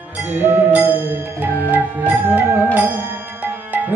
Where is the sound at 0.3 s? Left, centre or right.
Right.